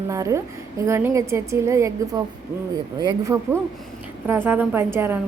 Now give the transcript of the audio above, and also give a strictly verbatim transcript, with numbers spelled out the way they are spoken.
ఉన్నారు. ఇదిగోండి, ఇంకా చర్చిలో ఎగ్ పఫ్, egg పప్పు ప్రసాదం పంచారనమాట.